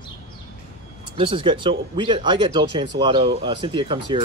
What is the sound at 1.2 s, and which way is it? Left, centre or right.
Speech, centre.